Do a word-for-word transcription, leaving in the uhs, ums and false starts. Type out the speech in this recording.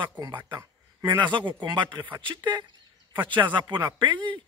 Combattant, mais naza kocombattre Fatshi te. Fatshi aza mpo na pays.